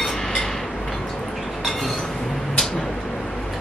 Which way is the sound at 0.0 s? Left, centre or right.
Centre.